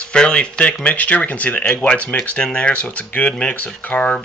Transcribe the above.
Fairly thick mixture. We can see the egg whites mixed in there, so it's a good mix of carbs.